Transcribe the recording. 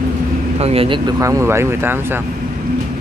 Thân dài nhất được khoảng 17 18 cm.